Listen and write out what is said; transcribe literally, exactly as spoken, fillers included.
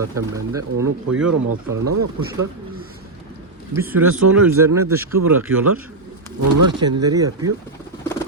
Zaten ben de onu koyuyorum altlarına ama kuşlar bir süre sonra üzerine dışkı bırakıyorlar. Onlar kendileri yapıyor.